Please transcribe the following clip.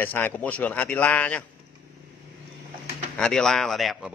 Xài của môi sườn Attila nhá. Attila là đẹp.